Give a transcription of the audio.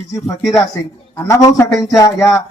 जी फकीरा असेल, अण्णाभाऊ साठेंच्या या.